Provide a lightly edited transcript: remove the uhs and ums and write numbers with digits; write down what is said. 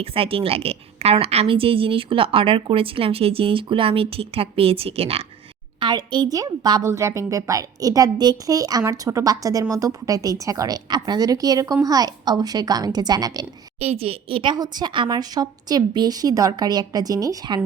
Exciting লাগে, কারণ আমি যেই জিনিসগুলো অর্ডার করেছিলাম সেই জিনিসগুলো আমি ঠিকঠাক পেয়েছি কিনা। আর এই যে bubble wrapping paper, এটা দেখলেই আমার ছোট বাচ্চাদের মতো ফুটাইতে ইচ্ছা করে। আপনাদেরও কি এরকম হয়? অবশ্যই কমেন্টে জানাবেন। এই যে এটা হচ্ছে আমার সবচেয়ে বেশি দরকারি একটা জিনিস, হ্যান্ড।